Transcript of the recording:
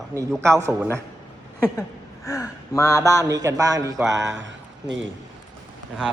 นี่ยุค 90 นะ มาด้านนี้กันบ้างดีกว่า นี่ นะครับ